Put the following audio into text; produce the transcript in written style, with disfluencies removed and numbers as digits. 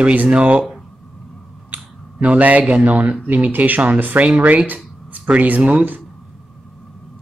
There is no lag and no limitation on the frame rate. It's pretty smooth.